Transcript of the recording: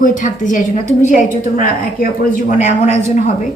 হয়ে থাকতে চাইছো না। তুমি চাইছো তোমরা একে অপরের জীবনে এমন একজন হবে।